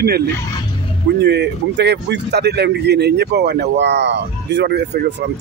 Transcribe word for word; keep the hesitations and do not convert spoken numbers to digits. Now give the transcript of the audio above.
Definitely bu ñëwee, bu mu tegee, bu starting eleven di génnee, ñëpp a wax ne waaw, this is what we expect from.